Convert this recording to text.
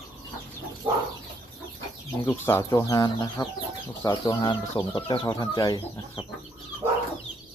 นี่ลูกสาวโจฮานนะครับ ลูกสาวโจฮานผสมกับเจ้าทอทันใจนะครับ